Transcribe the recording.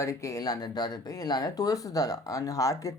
ಅಡಿಕೆ ಇಲ್ಲಾಂದರೆ ದರ್ಬೆ ಇಲ್ಲಾಂದರೆ ತುಳಸಿ ದಳ ಅನ್ನು ಹಾಕಿ.